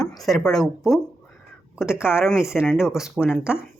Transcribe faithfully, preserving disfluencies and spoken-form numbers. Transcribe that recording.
సరిపడా ఉప్పు, కొద్ది కారం వేసానండి ఒక స్పూన్ అంతా.